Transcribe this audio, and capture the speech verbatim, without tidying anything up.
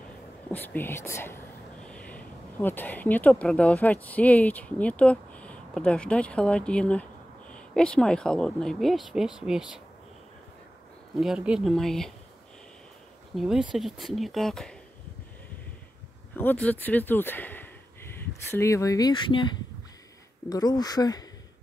Успеется. Вот не то продолжать сеять, не то подождать холодина. Весь май холодный, весь, весь, весь. Георгины мои не высадятся никак. Вот зацветут сливы, вишня, груши.